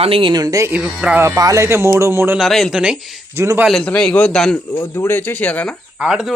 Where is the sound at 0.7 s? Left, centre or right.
Centre.